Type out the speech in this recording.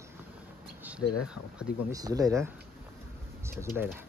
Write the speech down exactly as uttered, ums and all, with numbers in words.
ꯁꯤ ꯂꯩꯔꯦ ꯐꯗꯤꯒꯣꯝꯁꯦ ꯁꯤꯁꯨ ꯂꯩꯔꯦ, ꯁꯤꯗꯁꯨ ꯂꯩꯔꯦ꯫